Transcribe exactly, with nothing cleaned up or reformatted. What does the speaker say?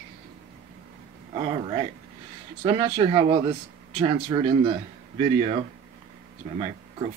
All right. So I'm not sure how well this transferred in the video. Here's my micro.